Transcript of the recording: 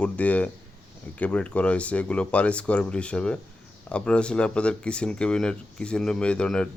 দিয়ে ক্যাবিনেট করা হয়েছে। এগুলো per square feet হিসাবে। আপনারা আসলে আপনাদের kitchen cabinet, kitchen রুমে এই ধরনের।